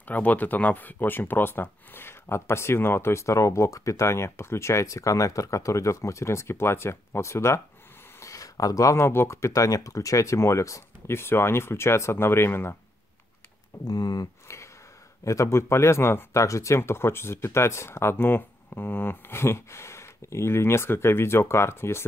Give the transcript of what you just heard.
Работает она очень просто. От пассивного, то есть второго блока питания, подключаете коннектор, который идет к материнской плате, вот сюда. От главного блока питания подключаете Molex. И все, они включаются одновременно. Это будет полезно также тем, кто хочет запитать одну или несколько видеокарт. Если